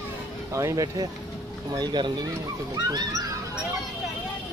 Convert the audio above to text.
تاں ہی بیٹھے آ، کمائی کرن لئی ایتھے بیٹھے۔